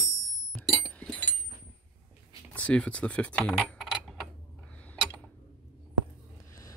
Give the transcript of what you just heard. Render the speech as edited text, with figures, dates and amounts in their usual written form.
Let's see if it's the 15.